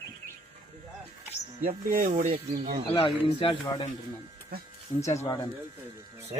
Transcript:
FDA ಹೊಡೆಯಕ್ಕೆ ನಿಮ್ಗೆ? ಅಲ್ಲ, incharge warden ರೀ ನಾನು, ಇನ್ಚಾರ್ಜ್ ವಾರ್ಡನ್.